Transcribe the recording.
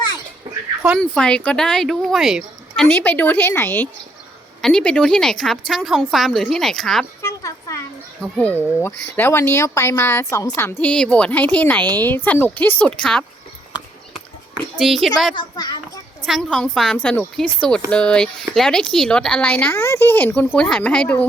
พ่นไฟก็ได้ด้วย อันนี้ไปดูที่ไหน อันนี้ไปดูที่ไหนครับ ช่างทองฟาร์มหรือที่ไหนครับ ช่างทองฟาร์ม โอ้โห แล้ววันนี้ไปมาสองสามที่โหวตให้ที่ไหนสนุกที่สุดครับ จีคิดว่า ช่างทองฟาร์ม ช่างทองฟาร์มสนุกที่สุดเลย แล้วได้ขี่รถอะไรนะ ที่เห็นคุณครูถ่ายมาให้ดู